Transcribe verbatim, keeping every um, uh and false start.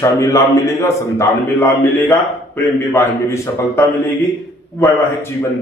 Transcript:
में लाभ मिलेगा, संतान में लाभ मिलेगा, प्रेम विवाह में भी सफलता मिलेगी, वैवाहिक जीवन।